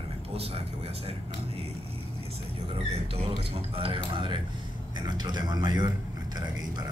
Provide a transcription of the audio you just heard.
Mi esposa, ¿qué voy a hacer? ¿No? Y yo creo que todo lo que somos padres o madres es nuestro temor mayor, no estar aquí para